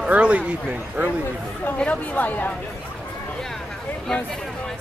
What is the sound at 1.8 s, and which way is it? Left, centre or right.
Speech, left.